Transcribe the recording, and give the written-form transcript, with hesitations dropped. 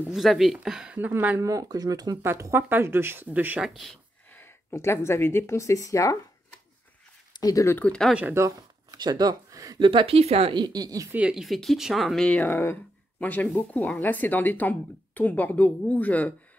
Vous avez normalement, que je ne me trompe pas, 3 pages de chaque. Donc là, vous avez des Poinsettia. Et de l'autre côté, ah, j'adore, j'adore. Le papier, il fait kitsch, hein, mais moi, j'aime beaucoup. Hein. Là, c'est dans des tons bordeaux rouge.